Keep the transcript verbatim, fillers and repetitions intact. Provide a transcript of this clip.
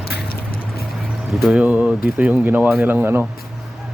Dito yung, dito yung ginawa nilang ano.